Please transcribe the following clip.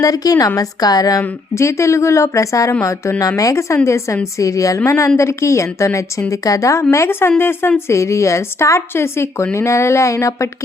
అందరికీ నమస్కారం. జీ తెలుగులో ప్రసారం అవుతున్న మేఘ సందేశం సీరియల్ మనందరికీ ఎంతో నచ్చింది కదా. మేఘ సందేశం సీరియల్ స్టార్ట్ చేసి కొన్ని నెలలే అయినప్పటికీ.